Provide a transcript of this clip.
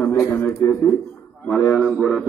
Assembly conduct చేసి మలయాళం కూడా.